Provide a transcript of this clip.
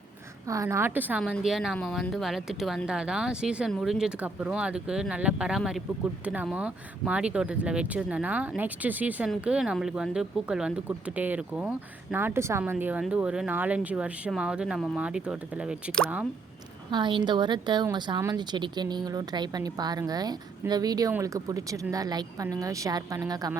நாட்டு சாமந்தியை நாம் வந்து வளர்த்துட்டு வந்தால் தான் சீசன் முடிஞ்சதுக்கப்புறம் அதுக்கு நல்லா பராமரிப்பு கொடுத்து நாம் மாடி தோட்டத்தில் வச்சுருந்தோன்னா நெக்ஸ்ட்டு சீசனுக்கு நம்மளுக்கு வந்து பூக்கள் வந்து கொடுத்துட்டே இருக்கும். நாட்டு சாமந்தியை வந்து ஒரு 4-5 வருஷமாவது நம்ம மாடி தோட்டத்தில் வச்சுக்கலாம். இந்த உரத்தை உங்கள் சாமந்தி செடிக்கு நீங்களும் ட்ரை பண்ணி பாருங்கள். இந்த வீடியோ உங்களுக்கு பிடிச்சிருந்தா லைக் பண்ணுங்கள், ஷேர் பண்ணுங்கள், கமெண்ட்.